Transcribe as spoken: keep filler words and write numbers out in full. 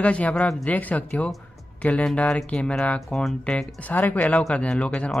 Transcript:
Guys यहाँ पर आप देख सकते हो calendar, camera, contact सारे को अलाउ कर देना, लोकेशन।